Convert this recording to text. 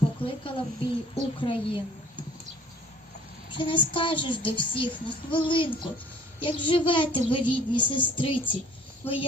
Покликала в бій Україну. Чи не скажеш до всіх на хвилинку, як живете ви, рідні сестриці? Ви